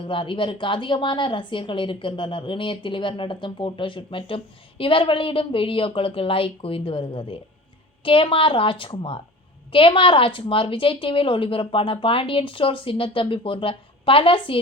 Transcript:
இவருக்கு அதிகமான ரசிகர்கள் இருக்கின்றனர். இணையத்தில் இவர் நடத்தும் போட்டோஷூட் மற்றும் இவர் வெளியிடும் வீடியோக்களுக்கு லைக் குவிந்து வருகிறது. கேமா ராஜ்குமார். கேமா ராஜ்குமார் விஜய் டிவியில் ஒளிபரப்பான பாண்டியன் ஸ்டோர், சின்னத்தம்பி போன்ற பல